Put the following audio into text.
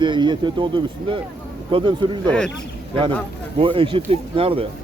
İETT otobüsünde kadın sürücü de var. Evet. Yani bu eşitlik nerede?